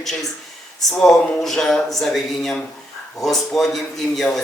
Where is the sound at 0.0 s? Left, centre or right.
Centre.